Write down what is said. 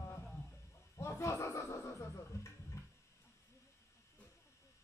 あ、そうそうそうそうそうそうそう。